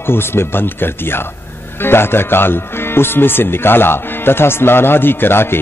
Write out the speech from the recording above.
को उसमें बंद कर दिया। प्रातःकाल उसमें से निकाला तथा स्नानादि करा के।